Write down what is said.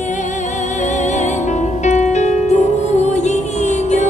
不应。